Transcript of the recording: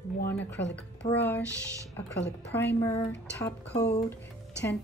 One acrylic brush, acrylic primer, top coat, 10